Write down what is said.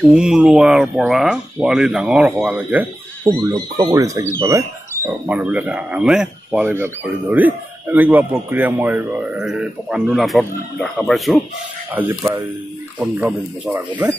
উম লোৱাৰ পৰা পোৱালি ডাঙৰ হোৱালৈকে খুব লক্ষ্য কৰি থাকি পেলাই মানুহবিলাকে আনে পোৱালিবিলাক ধৰি ধৰি। এনেকুৱা প্ৰক্ৰিয়া মই পাণ্ডুনাথত দেখা পাইছোঁ আজি প্ৰায় 15-20 বছৰ আগতে।